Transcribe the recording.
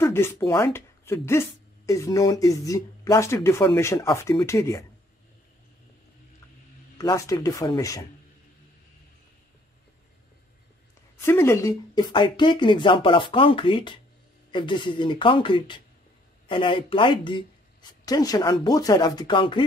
This point, so this is known as the plastic deformation of the material. Plastic deformation. Similarly, if I take an example of concrete, if this is in a concrete and I apply the tension on both sides of the concrete,